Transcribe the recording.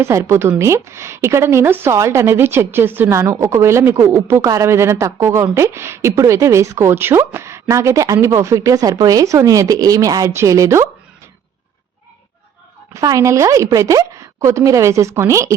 సరిపోతుంది. ఇక్కడ నేను సాల్ట్ అనేది చెక్ చేస్తున్నాను. ఒకవేళ మీకు ఉప్పు కారం ఏదైనా తక్కువగా ఉంటే ఇప్పుడు అయితే వేసుకోవచ్చు. నాకైతే అన్ని పర్ఫెక్ట్గా సరిపోయాయి. సో నేనైతే ఏమీ యాడ్ చేయలేదు. ఫైనల్గా ఇప్పుడైతే కొత్తిమీర వేసేసుకొని.